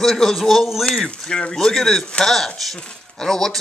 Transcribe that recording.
Cleanrose won't leave. Look at his patch. I don't know what to.